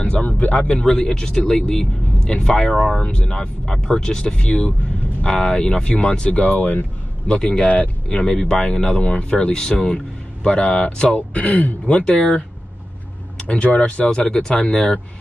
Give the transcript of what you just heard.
I've been really interested lately in firearms, and I purchased a few, you know, a few months ago, and looking at, you know, maybe buying another one fairly soon. But so went there, enjoyed ourselves, had a good time there.